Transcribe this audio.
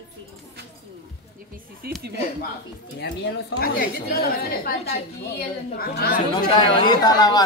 Dificilísimo. Vean bien los ojos. Le falta aquí el No cae ahorita la.